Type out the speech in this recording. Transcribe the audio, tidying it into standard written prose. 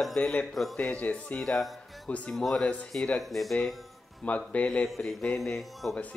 Bele proteje sira husi moras hirak ne'ebé mak bele prevene ho vasina.